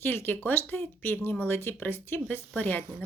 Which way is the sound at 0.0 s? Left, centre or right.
Left.